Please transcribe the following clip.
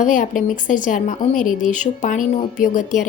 હવે આપણે મિક્સર જારમાં ઉમેરી દઈશું. પાણીનો ઉપયોગ અત્યારે